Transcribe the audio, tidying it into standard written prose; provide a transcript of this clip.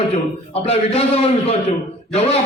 ठेवून, आपल्या विकासावर विश्वास ठेवून जेवढा.